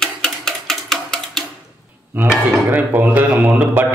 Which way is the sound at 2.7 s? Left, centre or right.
Right.